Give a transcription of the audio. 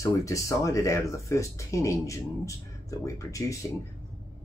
So we've decided out of the first 10 engines that we're producing,